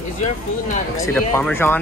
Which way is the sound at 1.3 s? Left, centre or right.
Centre.